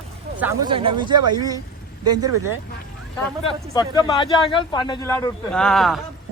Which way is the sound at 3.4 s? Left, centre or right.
Centre.